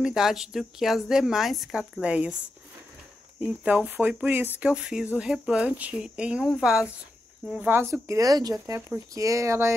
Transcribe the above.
Umidade do que as demais cattleyas. Então, foi por isso que eu fiz o replante em um vaso. Um vaso grande, até porque ela